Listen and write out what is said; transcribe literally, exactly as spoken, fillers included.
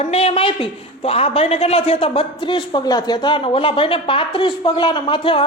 બંને એમ આપી તો આ ભાઈને કેટલા થયા હતા? બત્રીસ પગલાં થયા હતા અને ઓલા ભાઈને પાંત્રીસ પગલાંના માથે.